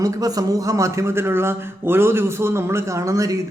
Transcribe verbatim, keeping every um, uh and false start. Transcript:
നമുക്കിപ്പോൾ സമൂഹ മാധ്യമത്തിലുള്ള ഓരോ ദിവസവും നമ്മൾ കാണുന്ന രീതി.